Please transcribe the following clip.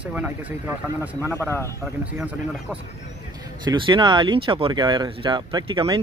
Bueno, hay que seguir trabajando en la semana para que nos sigan saliendo las cosas. Se ilusiona al hincha porque, a ver, ya prácticamente.